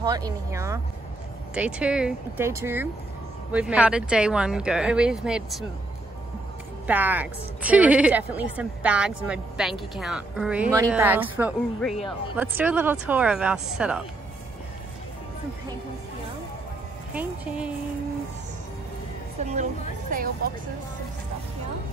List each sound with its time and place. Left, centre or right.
0.0 s a woman's voice: centre
6.9 s a woman's voice: centre
17.1 s speech: centre
19.4 s speech: centre